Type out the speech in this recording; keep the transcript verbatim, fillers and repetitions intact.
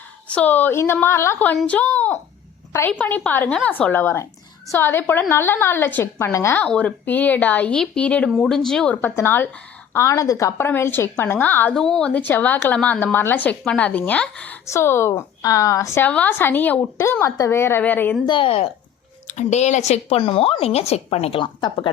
So இந்த மாதிரிலாம் கொஞ்சம் ட்ரை பண்ணி பாருங்கள், நான் சொல்ல வரேன். ஸோ அதே போல் நல்ல நாளில் செக் பண்ணுங்கள். ஒரு பீரியட் ஆகி பீரியட் முடிஞ்சு ஒரு பத்து நாள் ஆனதுக்கு அப்புறமேல் செக் பண்ணுங்கள். அதுவும் வந்து செவ்வாய்க்கிழமை அந்த மாதிரிலாம் செக் பண்ணாதீங்க. ஸோ செவ்வாய் சனியை விட்டு மற்ற வேறு வேறு எந்த டேயில் செக் பண்ணுவோம், நீங்கள் செக் பண்ணிக்கலாம், தப்பு கிடையாது.